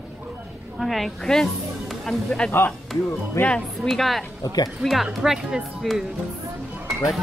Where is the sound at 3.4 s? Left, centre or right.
Left.